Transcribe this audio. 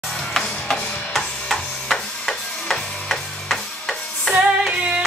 Say it.